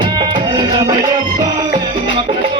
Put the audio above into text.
శరణమయ్యప్ప.